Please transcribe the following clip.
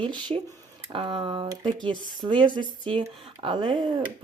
Більші, такі слизисті, але.